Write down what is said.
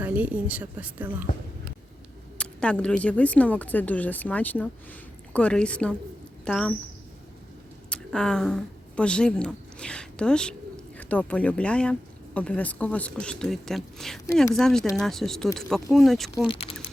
Взагалі інша пастила. Так, друзі, висновок: це дуже смачно, корисно та поживно. Тож, хто полюбляє, обов'язково скуштуйте. Ну, як завжди, в нас ось тут в пакуночку.